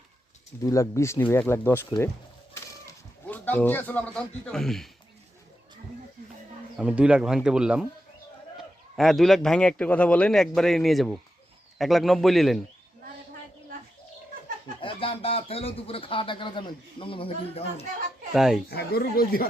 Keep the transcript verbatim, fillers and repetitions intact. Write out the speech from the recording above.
দুই লাখ বিশ নিবে, এক লাখ দশ করে। তো আমি দুই লাখ ভাঙতে বললাম। হ্যাঁ, দুই লাখ ভাঙে একটা কথা বলেন, একবারে নিয়ে যাব। এক লাখ নব্বই নিলেন। তাই। হ্যাঁ, গরুর গোল।